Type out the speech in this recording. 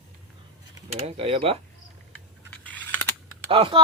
Eh, kaya ba? Ah!